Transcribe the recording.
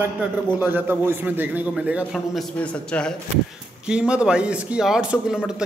Tractor बोला जाता है वो इसमें देखने को मिलेगा। थनों में स्पेस अच्छा है। कीमत भाई इसकी 800 किलोमीटर तक।